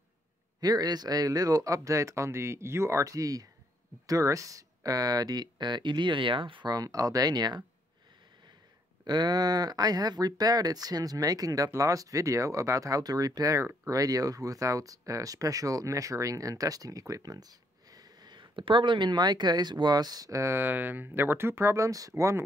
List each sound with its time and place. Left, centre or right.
0.6 s speech: right
6.7 s speech: right
9.0 s speech: right
20.5 s speech: right